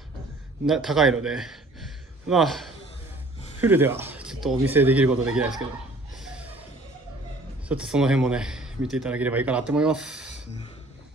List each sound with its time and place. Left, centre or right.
0.7 s speech: centre
6.1 s chuckle: centre
7.6 s speech: centre